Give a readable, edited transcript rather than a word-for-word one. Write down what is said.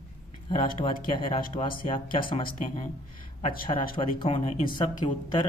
राष्ट्रवाद क्या है, राष्ट्रवाद से आप क्या समझते हैं, अच्छा राष्ट्रवादी कौन है, इन सब के उत्तर।